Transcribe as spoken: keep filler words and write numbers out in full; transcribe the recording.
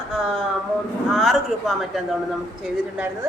മൂന്ന് ആറ് ഗ്രൂപ്പാണ് മറ്റെന്താണ് നമുക്ക് ചെയ്തിട്ടുണ്ടായിരുന്നത്.